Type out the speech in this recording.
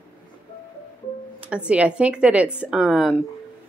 Let's see, I think that it's